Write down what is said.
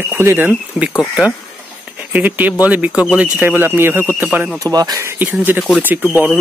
খুলে দেন বিক্ষোভটা, এটাকে টেপ বলে, বিক্ষোভ বলে, যেটাই বলে আপনি এভাবে করতে পারেন, অথবা এখানে যেটা করেছি একটু বড়।